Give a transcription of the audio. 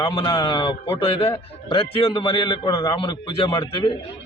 ರಾಮನ ಫೋಟೋ ಇದೆ. ಪ್ರತಿಯೊಂದು ಮನೆಯಲ್ಲೂ ಕೂಡ ರಾಮನಿಗೆ ಪೂಜೆ ಮಾಡ್ತೀವಿ.